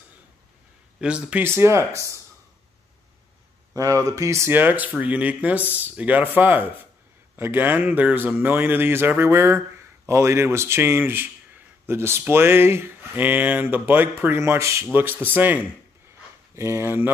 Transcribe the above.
Is the PCX. Now the PCX, for uniqueness, it got a 5. Again, there's a million of these everywhere. All they did was change the display, and the bike pretty much looks the same. And